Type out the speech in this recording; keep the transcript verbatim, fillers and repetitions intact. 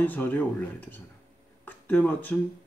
자리에 올라야 되잖아. 그때 마침.